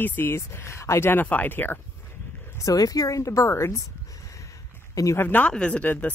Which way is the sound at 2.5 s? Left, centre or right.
Left.